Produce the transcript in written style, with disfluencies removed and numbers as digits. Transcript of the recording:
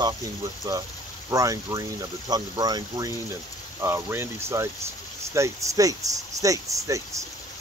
Talking with Brian Green. I've been talking to Brian Green and Randy Sykes, States.